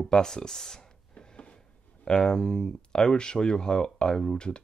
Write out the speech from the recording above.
Baseus. I will show you how I rooted